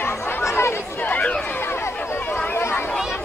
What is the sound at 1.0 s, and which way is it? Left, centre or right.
Chatter, left.